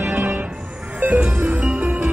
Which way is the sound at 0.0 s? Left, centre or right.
Right.